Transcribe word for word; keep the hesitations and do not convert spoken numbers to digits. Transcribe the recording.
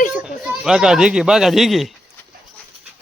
બાકા જીકી, બાકા જીકી.